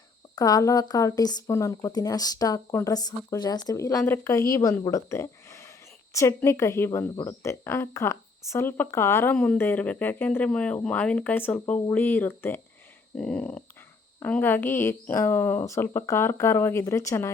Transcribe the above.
ಕಾಲು tea spoon ಅನ್ಕೋತೀನಿ, ಅಷ್ಟು ಹಾಕ್ಕೊಂಡ್ರೆ ಸಾಕು, ಜಾಸ್ತಿ ಇಲ್ಲಾಂದರೆ ಕಹಿ ಬಂದುಬಿಡುತ್ತೆ, ಚಟ್ನಿ ಕಹಿ ಬಂದುಬಿಡುತ್ತೆ. ಸ್ವಲ್ಪ ಖಾರ ಮುಂದೆ ಇರಬೇಕು, ಯಾಕೆಂದರೆ ಮಾವಿನಕಾಯಿ ಸ್ವಲ್ಪ ಹುಳಿ ಇರುತ್ತೆ. ಹಂಗಾಗಿ ಸ್ವಲ್ಪ ಖಾರ ಖಾರವಾಗಿದ್ದರೆ ಚೆನ್ನಾಗಿ.